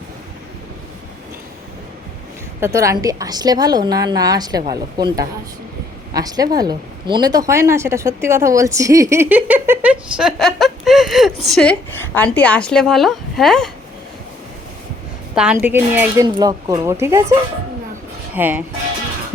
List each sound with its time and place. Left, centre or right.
2.6 s a woman's voice: centre
15.4 s a woman's voice: centre
18.3 s a woman's voice: centre